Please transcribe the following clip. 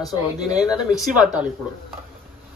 So దీని ఏంటంటే mixie పట్టాలి ఇప్పుడు.